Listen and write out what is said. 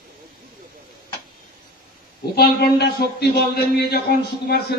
গোপাল পণ্ডা শক্তি বলদের নিয়ে যখন সুকুমার সেন।